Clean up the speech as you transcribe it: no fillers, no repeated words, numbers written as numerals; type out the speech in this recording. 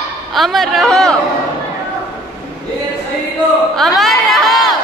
અમર રહો, અમર રહો.